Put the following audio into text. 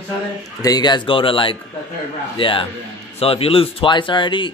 Then you guys go to like the third round. Yeah. So if you lose twice already,